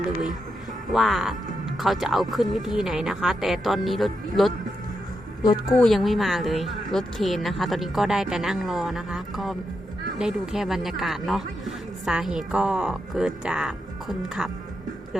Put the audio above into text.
เลย ว่าเขาจะเอาขึ้นวิธีไหนนะคะ แต่ตอนนี้รถกู้ยังไม่มาเลย รถเครนนะคะ ตอนนี้ก็ได้แต่นั่งรอนะคะ ก็ได้ดูแค่บรรยากาศเนาะสาเหตุก็เกิดจากคนขับ